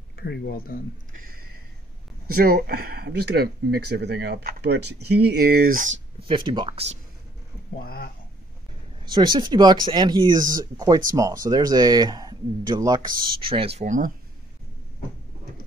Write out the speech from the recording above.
Pretty well done. So I'm just going to mix everything up, but he is 50 bucks. Wow. So he's 50 bucks, and he's quite small. So there's a deluxe Transformer.